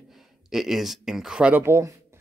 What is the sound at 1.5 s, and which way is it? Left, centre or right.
Speech, right.